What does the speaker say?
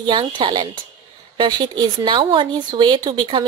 Young talent. Rashid is now on his way to becoming